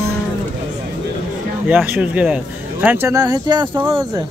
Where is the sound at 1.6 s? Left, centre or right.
Centre.